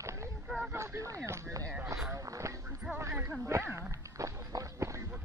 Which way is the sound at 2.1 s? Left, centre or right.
Right.